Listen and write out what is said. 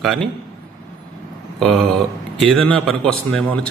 కానీ ఏదైనా పనికి వస్తుందేమో అని.